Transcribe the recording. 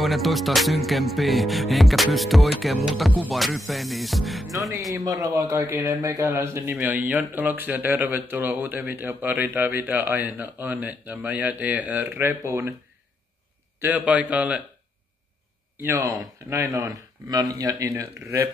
Toinen toista synkempi, enkä pysty oikein muuta kuvaa rypenis. No niin, moro vaan kaikille, meikäläisen nimi on Jonttu ja tervetuloa uuteen videon pariin. Tää video aiheena on, että mä jätin repun työpaikalle. Joo, näin on. Mä jätin repun.